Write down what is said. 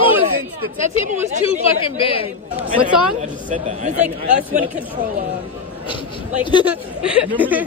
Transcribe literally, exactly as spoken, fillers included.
That table was too fucking big. What song? I just said that. It's like us when Controlla. Like.